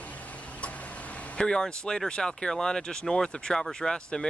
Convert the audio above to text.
Here we are in Slater, South Carolina, just north of Travelers Rest and